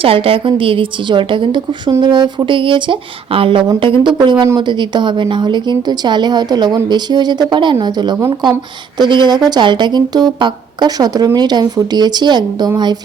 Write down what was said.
চালটা এখন দিয়ে দিচ্ছি। জলটা কিন্তু খুব সুন্দরভাবে ফুটে গিয়েছে। আর লবণটা কিন্তু পরিমাণ মতো দিতে হবে, না হলে কিন্তু চালে হয়তো লবণ বেশি হয়ে যেতে পারে আর নয়তো লবণ কম। তো এদিকে দেখো চালটা কিন্তু পাক্কা 17 মিনিট আমি ফুটিয়েছি একদম হাই।